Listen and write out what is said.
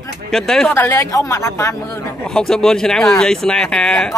គិតទៅ ទោះតែលេងអ៊ំមកអត់បានមើល 64ឆ្នាំនិយាយស្នេហា។